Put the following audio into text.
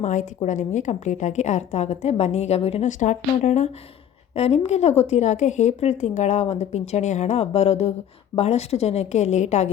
ಮಾಹಿತಿ ಕೂಡ ನಿಮಗೆ ಕಂಪ್ಲೀಟಾಗಿ ಅರ್ಥ ಆಗುತ್ತೆ. ಬನ್ನಿ, ಈಗ ವಿಡಿಯೋನ ಸ್ಟಾರ್ಟ್ ಮಾಡೋಣ. ನಿಮಗೆಲ್ಲ ಗೊತ್ತಿರೋ ಹಾಗೆ ಏಪ್ರಿಲ್ ತಿಂಗಳ ಒಂದು ಪಿಂಚಣಿ ಹಣ ಬರೋದು ಬಹಳಷ್ಟು ಜನಕ್ಕೆ ಲೇಟ್ ಆಗಿದೆ.